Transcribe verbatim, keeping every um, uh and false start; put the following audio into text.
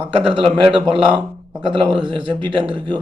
பக்கத்துல மேடு பள்ளம், பக்கத்தில் ஒரு செப்டி டேங்க் இருக்குது.